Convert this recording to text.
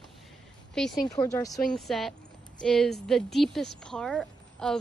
Facing towards our swing set is the deepest part of